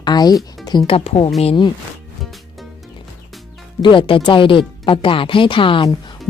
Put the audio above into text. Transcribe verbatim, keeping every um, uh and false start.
ไอซ์ถึงกับโผล่เม้น เดือดแต่ใจเด็ดประกาศให้ทาน